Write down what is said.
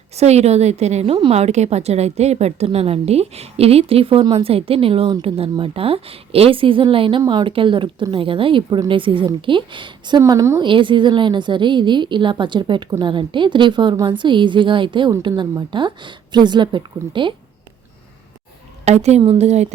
So ఈరోజు అయితే నేను మామిడికాయ పచ్చడి అయితే పెడుతున్నానండి. ఇది 3-4 మంత్స్ అయితే నిల్వ ఉంటుందన్నమాట. ఏ సీజన్లో అయినా మామిడికాయలు దొరుకుతున్నాయి కదా ఇప్పుడుండే సీజన్కి. సో మనము ఏ సీజన్లో అయినా సరే ఇది ఇలా పచ్చడి పెట్టుకున్నారంటే 3-4 మంత్స్ ఈజీగా అయితే ఉంటుందన్నమాట ఫ్రిడ్జ్లో పెట్టుకుంటే. అయితే ముందుగా అయితే